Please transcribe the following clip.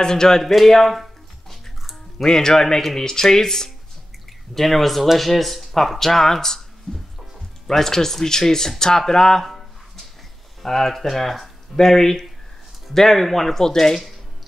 Guys enjoyed the video. We enjoyed making these treats. Dinner was delicious. Papa John's. Rice Krispie treats to top it off. It's been a very, very wonderful day.